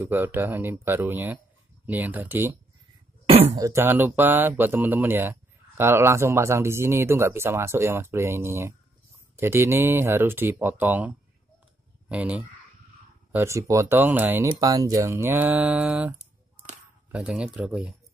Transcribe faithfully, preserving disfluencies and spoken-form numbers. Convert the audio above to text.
juga udah, ini barunya. Ini yang tadi. Jangan lupa buat teman-teman ya, kalau langsung pasang di sini itu nggak bisa masuk ya Mas Bro ya ininya. Jadi ini harus dipotong. Nah, ini harus dipotong. Nah, ini panjangnya, panjangnya berapa ya?